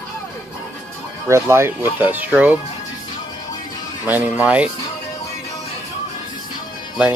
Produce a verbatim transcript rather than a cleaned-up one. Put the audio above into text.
Red light with a strobe, landing light, landing.